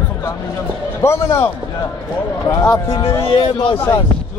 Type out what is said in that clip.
Birmingham. Yeah. Happy New Year, my son.